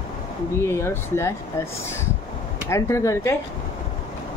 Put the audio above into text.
dir /s enter करके।